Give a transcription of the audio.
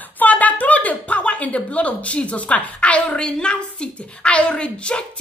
Father, through the power in the blood of Jesus Christ, I renounce it. I reject.